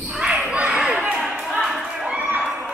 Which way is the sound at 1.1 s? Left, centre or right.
Centre.